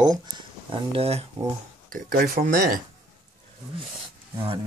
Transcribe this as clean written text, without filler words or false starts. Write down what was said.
And we'll go from there. Right.